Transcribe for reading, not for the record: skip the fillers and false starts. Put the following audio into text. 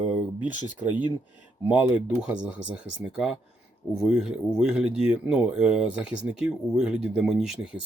Більшість країн мали духа захисника у вигляді, ну, захисників у вигляді демонічних істот.